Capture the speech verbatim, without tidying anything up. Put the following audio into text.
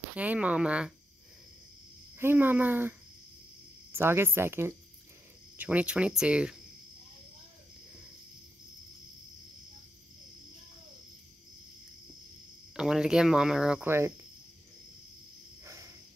Hey, Mama. Hey, Mama. It's August second, twenty twenty-two. I wanted to get Mama real quick.